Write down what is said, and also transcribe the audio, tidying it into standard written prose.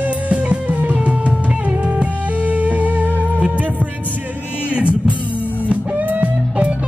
The different shades of blue.